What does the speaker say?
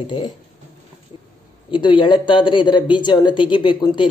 ಇದೆ. ಇದು ಎಳೆತಾದರೆ ಇದರ ಬೀಜವನ್ನು ತೆಗಿಬೇಕು ಅಂತ.